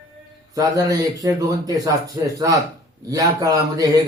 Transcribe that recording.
साधारण 102 ते 707 या काळामध्ये हे.